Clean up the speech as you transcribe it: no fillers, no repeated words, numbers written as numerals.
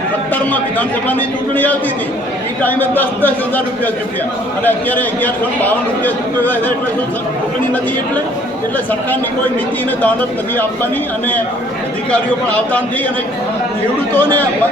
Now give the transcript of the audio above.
17માં વિધાનસભાની ચૂંટણી આવતી હતી, એ ટાઈમે 10-10 હજાર રૂપિયા ચૂક્યા અને અત્યારે 1152 રૂપિયા ચૂકવ્યા છે. એટલે શું ચૂંટણી નથી? એટલે સરકારની કોઈ નીતિ અને દાનત નથી આપવાની અને અધિકારીઓ પણ આવતા નથી અને ખેડૂતોને.